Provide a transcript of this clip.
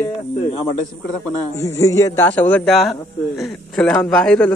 আমারটা সেভ করে থাকবো না। ইয়ে দাস বলে দা তাহলে এখন বাহির হলো।